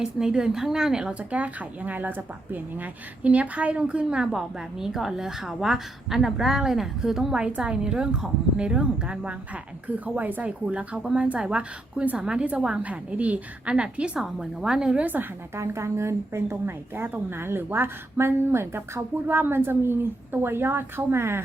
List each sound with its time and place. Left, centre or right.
0.0 s speech: centre
1.3 s speech: right; by 7.3 s centre
7.3 s speech: centre
9.8 s speech: right
10.4 s a woman's voice: right
15.0 s speech: right
15.5 s speech: right